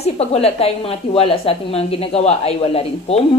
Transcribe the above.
Kasi pag wala tayong mga tiwala sa ating mga ginagawa ay wala rin pong